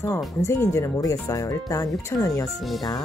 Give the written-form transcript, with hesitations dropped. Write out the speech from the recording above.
군생인지는 모르겠어요. 일단 6,000원이었습니다.